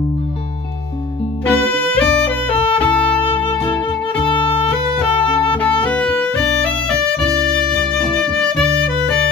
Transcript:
(no speech)